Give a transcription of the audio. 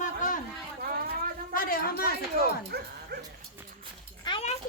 มาก่อน ป้าเดี๋ยวมาซะก่อน